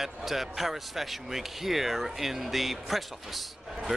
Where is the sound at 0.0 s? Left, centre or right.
Centre.